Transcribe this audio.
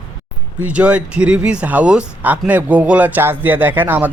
বিজয় three piece house. আপনি গুগলে charge দিয়ে দেখেন আমাদের।